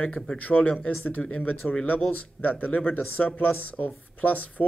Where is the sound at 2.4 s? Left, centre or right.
Left.